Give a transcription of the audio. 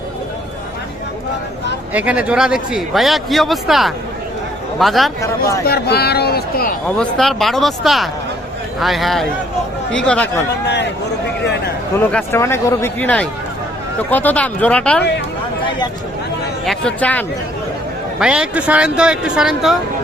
এখানে জোড়া দেখছি। ভাইয়া, কি অবস্থা বাজার? অবস্থার 12 বস্তা। হাই হাই, কি কথা কন, কোনো কাস্টমার নাই, গরু বিক্রি নাই। তো কত দাম জোড়াটার? 100 চান। ভাইয়া, একটু সরেন তো, একটু সরেন তো।